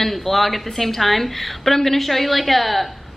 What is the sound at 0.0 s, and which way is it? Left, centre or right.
A woman's voice, centre.